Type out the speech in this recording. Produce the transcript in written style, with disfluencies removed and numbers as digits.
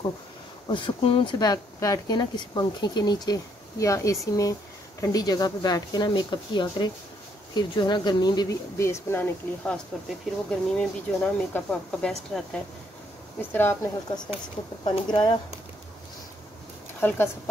और सुकून से बैठ के ना किसी पंखे के नीचे या एसी में ठंडी जगह पे बैठ के ना मेकअप किया करें। फिर जो है ना गर्मी में भी बेस बनाने के लिए ख़ास तौर पे, फिर वो गर्मी में भी जो है ना मेकअप आपका बेस्ट रहता है। इस तरह आपने हल्का सा इसके ऊपर पानी गिराया, हल्का सा।